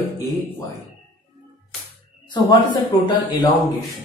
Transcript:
AY. So what is the total elongation?